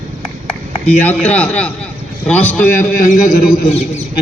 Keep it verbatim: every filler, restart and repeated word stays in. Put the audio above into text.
ఈ యాత్ర రాష్ట్ర వ్యాప్తంగా జరుగుతుంది.